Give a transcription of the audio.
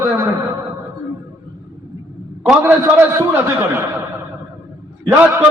એમણે. કોંગ્રેસ વાળાએ શું નથી કર્યું? યાદ કરો.